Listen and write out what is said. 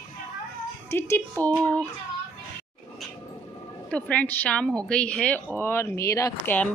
टिटिपो। तो फ्रेंड्स शाम हो गई है और मेरा कैमरा।